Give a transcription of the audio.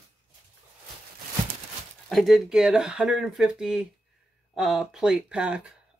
I did get a 150 plate pack.